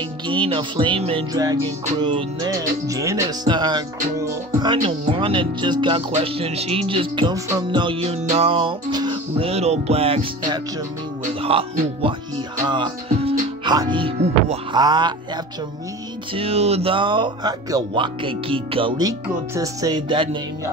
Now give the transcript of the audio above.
Gina, Flaming Dragon Crew, Net, Genocide Crew. I don't wanna just got questions. She just come from no, you know. Little Black after me with ha hoo wah hee ha. Ha he hoo ha after me too though. I could waka kikaliko to say that name.